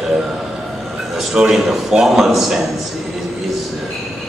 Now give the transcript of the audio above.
The story in the formal sense is